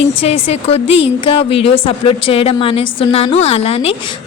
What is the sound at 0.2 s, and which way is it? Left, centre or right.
Speech, left.